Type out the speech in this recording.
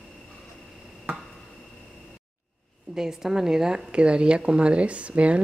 De esta manera quedaría, comadres. Vean.